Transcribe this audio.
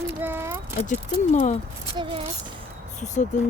Acıktın mı? Evet. Susadın.